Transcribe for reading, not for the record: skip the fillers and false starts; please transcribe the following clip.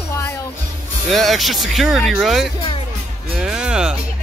While. Yeah, extra security, right? Security. Yeah.